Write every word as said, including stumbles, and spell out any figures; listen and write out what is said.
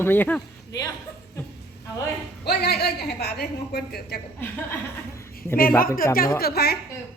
เมีย เดี๋ยว เอาเว้ย โอ้ยยายเอ้ยอย่าให้บาปเลยงอกวนเกิบจาก อย่าเป็นบาปเป็นกรรมเนาะ เกิบไผ เกิบ